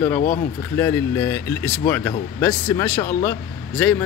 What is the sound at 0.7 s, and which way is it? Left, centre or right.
Speech, centre.